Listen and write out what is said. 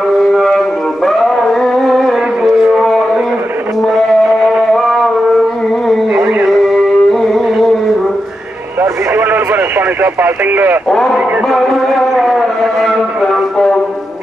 من البيت وإسماعيل. Sir, BC 144 responding sir, passing. ربنا.